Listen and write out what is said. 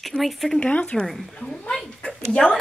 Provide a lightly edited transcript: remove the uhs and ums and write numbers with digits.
My freaking bathroom. Oh my god. Yell at